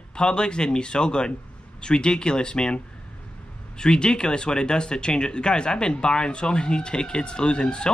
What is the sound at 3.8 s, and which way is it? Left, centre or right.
Speech, left.